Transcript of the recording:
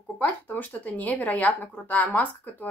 Покупать, потому что это невероятно крутая маска, которая